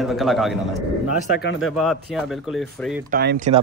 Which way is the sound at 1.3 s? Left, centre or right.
Left.